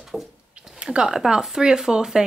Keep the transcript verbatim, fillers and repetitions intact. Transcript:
I got about three or four things.